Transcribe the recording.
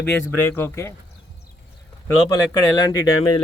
ABS brake okay. లోపల ఎక్కడ ఎలాంటి డ్యామేజ్.